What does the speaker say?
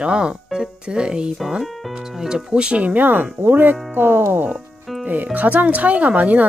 세트 A번. 자, 이제 보시면 올해 거 가장 차이가 많이 나는.